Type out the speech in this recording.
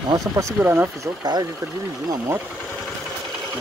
Nossa, não pode segurar não, filho. O cara, a gente tá dirigindo a moto.